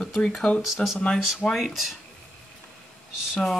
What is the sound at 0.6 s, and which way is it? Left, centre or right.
Speech, centre.